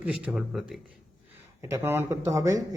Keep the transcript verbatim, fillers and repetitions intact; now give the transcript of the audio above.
ক্রিস্টোফল প্রতীক। এটা প্রমাণ করতে হবে।